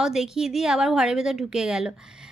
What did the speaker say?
দেখিয়ে দিয়ে আবার ঘরের ভেতর ঢুকে গেল।